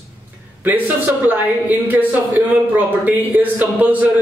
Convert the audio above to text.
Place of supply in case of immovable property is compulsory.